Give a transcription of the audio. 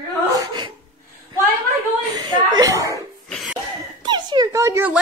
Why am I going backwards? Dear God, your